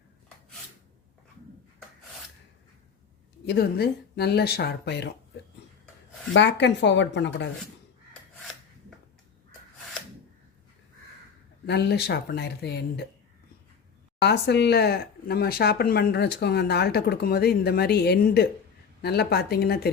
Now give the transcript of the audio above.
இது வந்து நல்லா ஷார்ப்பாயிரும். Back and forward பண்ணக்கூடாது. நல்ல ஷார்ப்பன் ஆயிடுது எண்டு. வாசலில் நம்ம ஷார்ப்பன் பண்ணுறோன்னு வச்சுக்கோங்க, அந்த ஆள்கிட்ட கொடுக்கும்போது இந்த மாதிரி எண்டு நல்லா பார்த்தீங்கன்னா தெரியும்.